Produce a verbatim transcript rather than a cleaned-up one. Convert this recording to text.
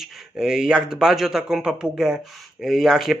jak dbać o taką papugę, jak je